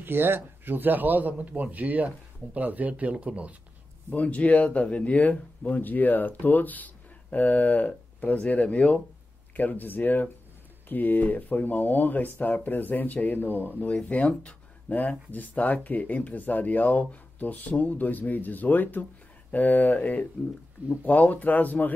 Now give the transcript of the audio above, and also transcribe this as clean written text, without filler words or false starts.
Que é José Rosa, muito bom dia, um prazer tê-lo conosco. Bom dia, Davenir, bom dia a todos. Prazer é meu. Quero dizer que foi uma honra estar presente aí no evento, né? Destaque Empresarial do Sul 2018, no qual traz uma